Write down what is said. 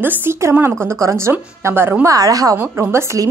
சீக்கிரமாக நமக்கு வந்து குறைஞ்சிரும். நம்ம ரொம்ப அழகாகவும் ரொம்ப ஸ்லிம்.